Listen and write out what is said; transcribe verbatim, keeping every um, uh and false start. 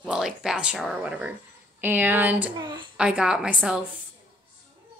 Well, like bath shower or whatever. And I got myself